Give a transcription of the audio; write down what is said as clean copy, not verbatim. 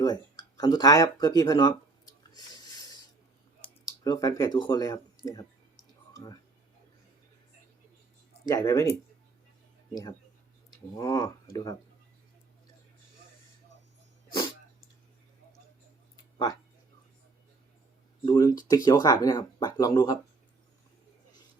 ด้วยคำสุดท้ายครับเพื่อพี่เพื่อน้อง เพื่อแฟนเพจทุกคนเลยครับนี่ครับ ใหญ่ไปไหมนี่ นี่ครับ อ๋อดูครับ ไป ดูจะเขียวขาดไหมนะครับไปลองดูครับ